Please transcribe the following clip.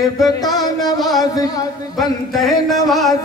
का नवाजिश बंदे नवाज।